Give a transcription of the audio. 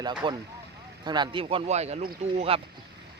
ละคน ทางด้านทีมคอนวอยกับลุงตู่ครับ